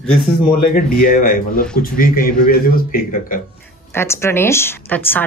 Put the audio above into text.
This is more like a DIY, मतलब कुछ भी कहीं पे भी ऐसे बस फेंक रखा है। That's Pranesh, that's.